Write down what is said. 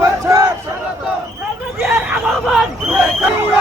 খালেদা জিয়ার আগমন।